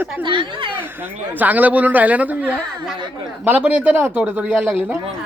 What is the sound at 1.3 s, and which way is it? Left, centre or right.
Speech, right.